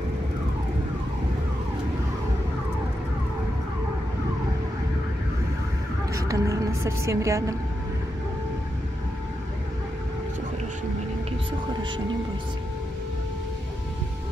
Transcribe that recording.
Что-то, наверное, совсем рядом. Все хорошо, маленький, все хорошо, не бойся.